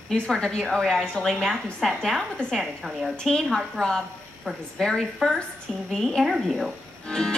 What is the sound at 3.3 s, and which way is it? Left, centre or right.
A woman's voice, centre.